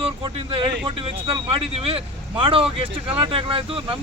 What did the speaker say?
ಕೋಟಿಯಿಂದ 2 ಕೋಟಿ ವೆಚ್ಚದಲ್ಲಿ ಮಾಡಿದೀವಿ. ಮಾಡೋವಾಗ ಎಷ್ಟು ಗಲಾಟೆಗಳಾಯ್ತು. ನಮ್ಮ.